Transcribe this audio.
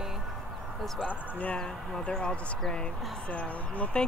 As well. Yeah, well, they're all just great. So, well, thank